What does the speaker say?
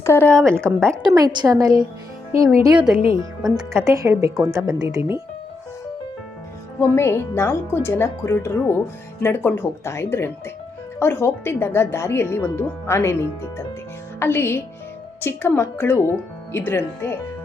ನಮಸ್ಕಾರ, welcome back to my channel. ಈ ವಿಡಿಯೋದಲ್ಲಿ ಒಂದು ಕತೆ ಹೇಳಬೇಕು ಅಂತ ಬಂದಿದ್ದೀನಿ. ಒಮ್ಮೆ ನಾಲ್ಕು ಜನ ಕುರುಡರು ನಡ್ಕೊಂಡು ಹೋಗ್ತಾ ಇದ್ರಂತೆ. ಅವ್ರು ಹೋಗ್ತಿದ್ದಾಗ ದಾರಿಯಲ್ಲಿ ಒಂದು ಆನೆ ನಿಂತಿತ್ತಂತೆ. ಅಲ್ಲಿ ಚಿಕ್ಕ ಮಕ್ಕಳು ಇದ್ರಂತೆ.